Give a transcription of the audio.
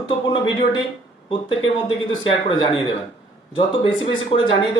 গুরুত্বপূর্ণ ভিডিওটি প্রত্যেকের মধ্যে কিন্তু শেয়ার করে জানিয়ে দেবেন। যত বেশি বেশি করে জানিয়ে।